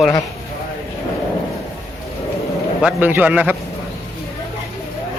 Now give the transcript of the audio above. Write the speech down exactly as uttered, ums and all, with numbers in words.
นะครับ วัดบึงชวนนะครับ